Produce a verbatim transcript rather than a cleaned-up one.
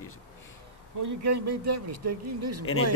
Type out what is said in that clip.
Well, you can't beat that with a stick. You can do some And it playing.